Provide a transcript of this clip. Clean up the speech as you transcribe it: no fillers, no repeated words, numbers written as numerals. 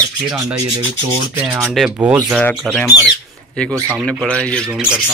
फिर अंडा ये देखो तोड़ते हैं, अंडे बहुत ज़ाया कर रहे हैं हमारे। एक वो सामने पड़ा है, ये जूम करता।